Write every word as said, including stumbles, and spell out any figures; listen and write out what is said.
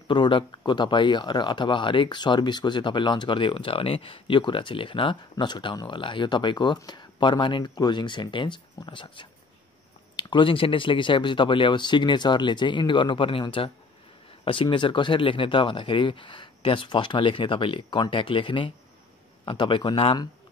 प्रोडक्टको तपाईँ अथवा हरेक सर्भिसको चाहिँ तपाईँ लन्च गर्दै हुन्छ भने यो कुरा चाहिँ लेख्न नछुटाउनु होला। यो तपाईँको permanent closing sentence हुनसक्छ। क्लोजिङ सेन्टेन्स लेखिसकेपछि तपाईँले अब सिग्नेचरले चाहिँ इन्ड गर्नुपर्ने हुन्छ। सिग्नेचर कसरी लेख्ने त भन्दाखेरि त्यहाँ फर्स्टमा लेख्ने तपाईँले कन्ट्याक्ट लेख्ने, अनि तपाईँको नाम।